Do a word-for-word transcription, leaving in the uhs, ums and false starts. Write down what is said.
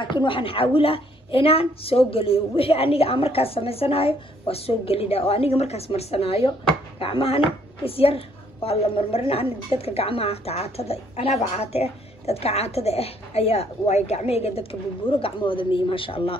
Laakiin waxaan xaawilaa inaan soo geliyo wixii aniga aan markaas samaysanayo, waa soo gelina oo aniga markaas marsanayo. Gacmahana is yar waa la marmarina. Dadka gacmaha caatada, anaaba caate ah, dadka caatada ah ayaa waay gacmahayga, dadka burbuuro gacmahooda miyi, maasha Allah.